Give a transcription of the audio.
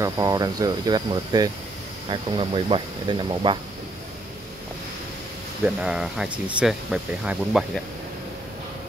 Ford Ranger XLS MT 2017, đây là màu bạc, biển 29C 77247 đấy.